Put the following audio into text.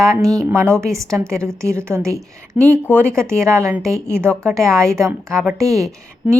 నీ మనోభీష్టం తీరుతుంది. నీ కోరిక తీరాలంటే ఇదొక్కటే ఆయుధం. కాబట్టి నీ.